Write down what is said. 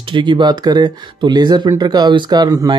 History की बात करें तो लेज़र प्रिंटर का आविष्कार।